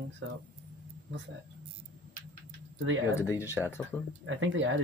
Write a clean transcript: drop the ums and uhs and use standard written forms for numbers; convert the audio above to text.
So, what's that? Did they add? Yo, did they just add something? I think they added.